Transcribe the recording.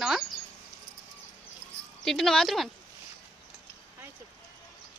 తింటున్నావా ధ్రువన్?